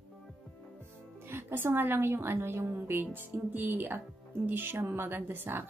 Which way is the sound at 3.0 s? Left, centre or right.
Right.